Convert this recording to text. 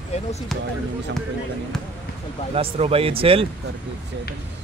Sayang yung isang point kanina. Last throw by Edsel. 38 seconds.